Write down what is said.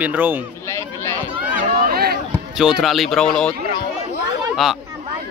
មានរោងចូលថ្នាក់លីប្រូល្អអ។